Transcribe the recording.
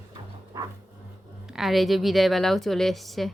আর এই যে বিদায়বেলাও চলে এসছে।